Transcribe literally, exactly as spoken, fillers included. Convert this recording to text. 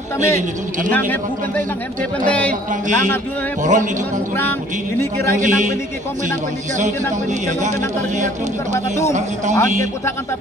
Tame nang hem pu pendai nang hem te pendai nang Arjuna hem pu kurang ini kirai ke nang peni ke kom nang peni ke nang peni ke nang karbi atum karbatatum an ke puthakan.